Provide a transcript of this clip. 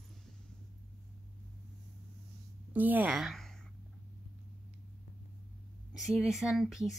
Yeah. See this end piece